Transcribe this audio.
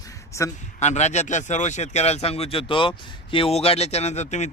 आणि राज्यातल्या सर्व शेतकऱ्याला सांगू इच्छितो की उघडल्याच्या नंतर तुम्ही.